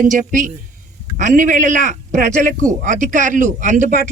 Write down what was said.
అని చెప్పి అన్ని వేళలా ప్రజలకు అధికారులు అందుబాటులో.